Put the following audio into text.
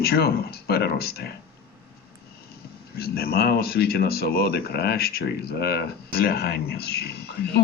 Нічого, переросте. Нема у світі насолоди кращої за злягання з жінкою.